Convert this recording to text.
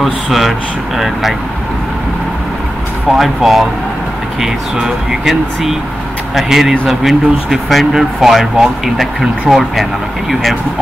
Search like firewall. Okay, so you can see here is a Windows Defender firewall in the control panel. Okay, you have to